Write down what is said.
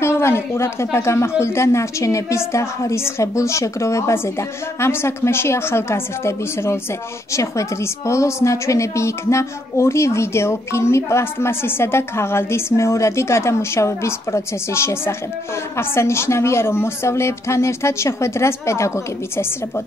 მნიშვნელოვანი ყურადღება გამახვილდა ნარჩენების დახარისხებულ შეგროვებაზე და ამ საქმეში ახალგაზრდების როლზე. შეხვედრის ბოლოს ნაჩვენები იქნა ორი ვიდეოფილმი პლასტმასისა და ქაღალდის მეორადი გადამუშავების პროცესის შესახებ. აღსანიშნავია, რომ მოსწავლეებთან ერთად შეხვედრას პედაგოგებიც ესწრებოდნენ.